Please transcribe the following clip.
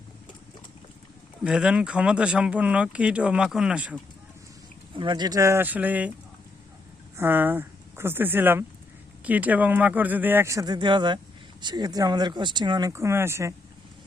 ভেদন ক্ষমতা সম্পন্ন কীট ও মাকড়নাশক। আমরা যেটা আসলে খুঁজতেছিলাম, কীট এবং মাকড় যদি একসাথে দেওয়া যায় সেক্ষেত্রে আমাদের কস্টিং অনেক কমে আসে।